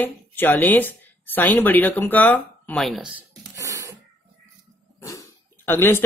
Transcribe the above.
40, sign बड़ी रकम का माइनस। अगले।